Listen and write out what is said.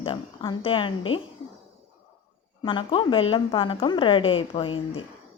అంతే అండి, మనకు బెల్లం పానకం రెడీ అయిపోయింది.